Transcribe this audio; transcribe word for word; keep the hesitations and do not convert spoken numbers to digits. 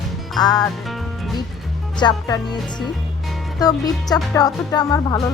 আর beef চাপটা নিয়েছি। তো বিফ চাপটা অতটা আমার ভালো।